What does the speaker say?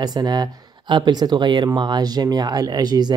السنة أبل ستغير مع جميع الأجهزة.